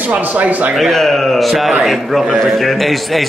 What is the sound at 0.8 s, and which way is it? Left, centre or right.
A man's voice, centre.